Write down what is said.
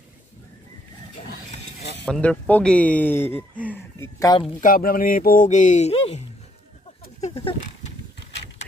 Wonder Pogi. Kab-kab naman ni Pogi.